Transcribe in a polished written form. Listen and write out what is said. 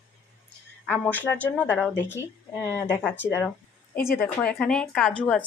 আর মশলার জন্য দাঁড়াও দেখি, দেখাচ্ছি, দাঁড়াও। এই যে দেখো এখানে কাজু আছে।